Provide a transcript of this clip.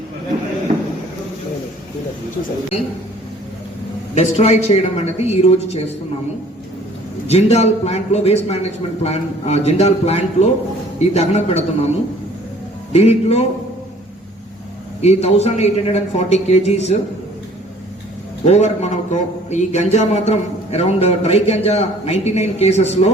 Destroy చేయడం అనేది ఈ రోజు చేస్తున్నాము. జిందాల్ ప్లాంట్లో, waste management plant, Jindal ప్లాంట్లో ఈ దహనం పెడుతున్నాము. దీంట్లో ఈ 1840 kgs over మనకు ఈ గంజా మాత్రం అరౌండ్ డ్రై గంజా 99 కేసెస్లో.